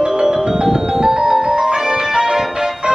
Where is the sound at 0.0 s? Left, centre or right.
Centre.